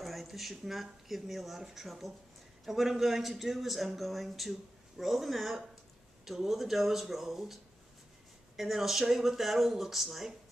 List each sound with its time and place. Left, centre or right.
0.0 s a man's voice: centre